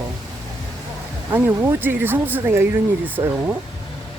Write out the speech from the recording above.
아니 어째 이리 성수동에 이런 일이 있어요?